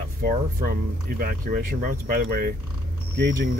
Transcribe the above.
Far from evacuation routes. By the way, gauging.